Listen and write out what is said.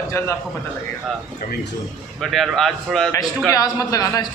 जल्द आपको पता लगेगा। हाँ, coming soon. But यार आज थोड़ा H2 की आस मत लगाना।